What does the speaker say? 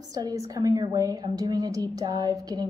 Studies coming your way. I'm doing a deep dive, getting